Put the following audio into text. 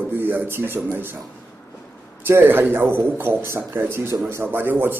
都要有資訊喺手，即係有好確實嘅資訊喺手，或者我。